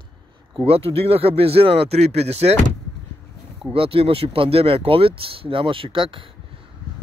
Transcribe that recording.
Когато дигнаха бензина на 3,50, когато имаше пандемия COVID, нямаше как.